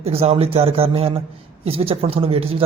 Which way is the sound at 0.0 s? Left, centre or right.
Right.